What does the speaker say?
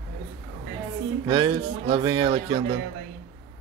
É sim. É isso. Lá vem ela aqui andando. Ela aí.